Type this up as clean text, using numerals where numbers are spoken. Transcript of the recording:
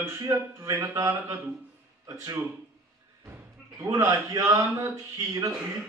Hriat reng atana ka duh a chu. Tunah hian thihna tui.